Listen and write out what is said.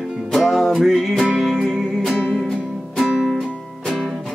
By me.